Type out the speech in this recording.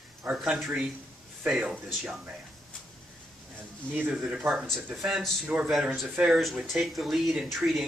Our country failed this young man. And neither the Departments of Defense nor Veterans Affairs would take the lead in treating.